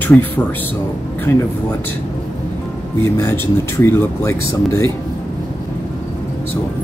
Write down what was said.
Tree first, so kind of what we imagine the tree to look like someday. So.